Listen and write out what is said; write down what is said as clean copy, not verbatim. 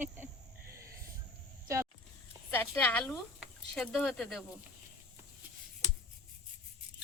চল, চারটে আলু সেদ্ধ হতে দেব।